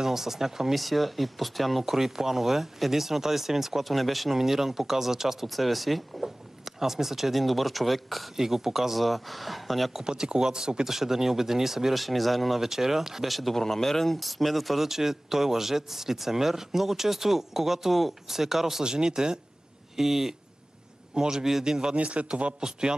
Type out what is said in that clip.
С някаква мисия и постоянно крои планове. Единствено тази седмица, когато не беше номиниран, показа част от себе си. Аз мисля, че е един добър човек и го показа на няколко пъти, когато се опитваше да ни обедини, събираше ни заедно на вечеря. Беше добронамерен. Смея да твърда, че той е лъжец, лицемер. Много често, когато се е карал с жените и може би един-два дни след това постоянно